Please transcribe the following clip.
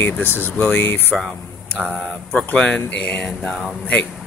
This is Willie from Brooklyn, and hey,